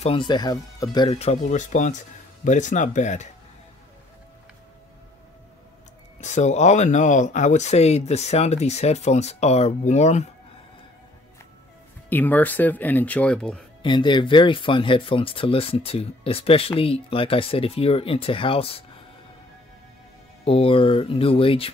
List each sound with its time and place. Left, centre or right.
0.0 s speech: centre
6.2 s speech: left
12.1 s speech: centre
13.8 s speech: centre
20.4 s speech: centre